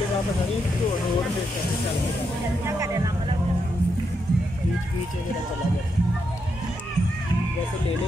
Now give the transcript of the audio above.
वापस आ रही तो रोड पे चल बीच बीच वगैरह चला जाता, वैसे ले ले।